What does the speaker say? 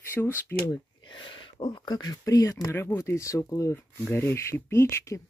Все успела. Ох, как же приятно работается около горящей печки.